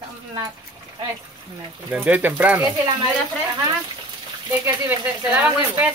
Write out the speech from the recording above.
Desde hoy temprano. Que si la madre, ajá, de que si se daban el beso.